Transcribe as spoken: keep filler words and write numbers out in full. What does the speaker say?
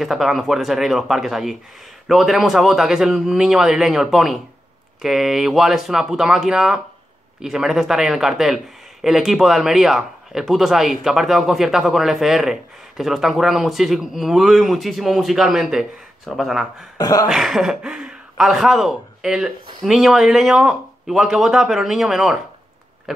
Está pegando fuerte, es el rey de los parques allí. Luego tenemos a Bota, que es el niño madrileño, el Pony, que igual es una puta máquina y se merece estar ahí en el cartel. El equipo de Almería, el puto Saiz, que aparte da un conciertazo con el F R, que se lo están currando muchísimo, muchísimo musicalmente. Eso no pasa nada. Aljado, el niño madrileño, igual que Bota, pero el niño menor. El